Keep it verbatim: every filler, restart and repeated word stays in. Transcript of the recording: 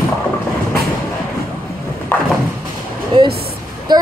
It's